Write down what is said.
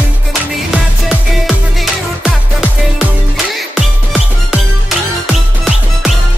(no speech)